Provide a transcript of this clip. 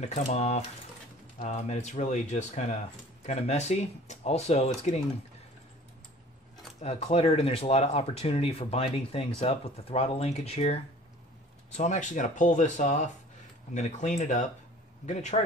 To come off, and it's really just kind of messy. Also, it's getting cluttered, and there's a lot of opportunity for binding things up with the throttle linkage here. So I'm actually going to pull this off. I'm going to clean it up. I'm going to try